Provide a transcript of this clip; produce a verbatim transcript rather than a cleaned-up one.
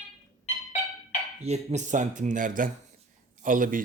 yetmiş santimlerden alabileceğiniz.